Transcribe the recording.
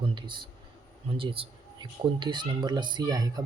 29, म्हणजेच 29 नंबरला सी आहे का?